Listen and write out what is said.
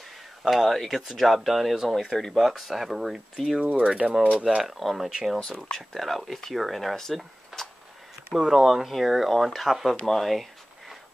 It gets the job done. It was only 30 bucks. I have a review or a demo of that on my channel, so check that out if you're interested. Moving along here, on top of my